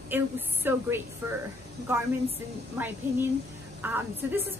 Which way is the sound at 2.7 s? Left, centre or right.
Centre.